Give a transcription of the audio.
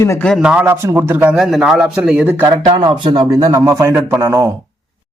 நாலு ஆப்ஷன் கொடுத்துருக்காங்க. இந்த நாலு ஆப்ஷன்ல எது கரெக்டான ஆப்ஷன் அப்படின்னு தான் நம்ம ஃபைண்ட் அவுட் பண்ணணும்.